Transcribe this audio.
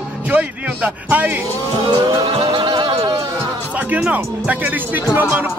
de Oilinda. Aí. Só que não, daqueles piques, meu mano.